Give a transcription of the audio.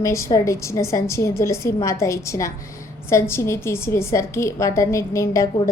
పరమేశ్వరుడు ఇచ్చిన సంచిని, తులసిమాత ఇచ్చిన సంచిని తీసివేసరికి వాటన్నిటి నిండా కూడా.